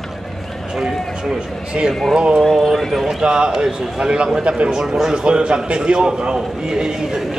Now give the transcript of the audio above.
Solo eso. Sí, el morro le pegó contra. Se salió la cuneta, pegó con el morro, le dejó el trapecio y.